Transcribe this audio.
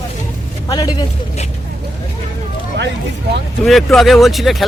ভালো ডিফেন্স করি। তুমি একটু আগে বলছিলে খেলা।